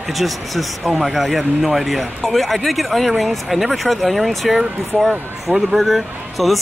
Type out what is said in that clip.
It's just, oh my God, you have no idea. Oh, wait, I did get onion rings. I never tried the onion rings here before for the burger. So this